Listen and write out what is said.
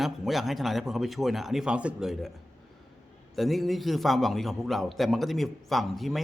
ผมก็อยากให้ทนายธนพลเขาไปช่วยนะ อันนี้ความรู้สึกเลยเลย แต่นี่คือความหวังดีของพวกเรา แต่มันก็จะมีฝั่งที่ไม่